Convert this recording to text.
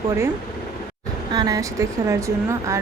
পরে আনায়ার সাথে খেলার জন্য। আর